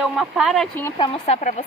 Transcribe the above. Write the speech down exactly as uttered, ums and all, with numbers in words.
Uma paradinha pra mostrar pra vocês.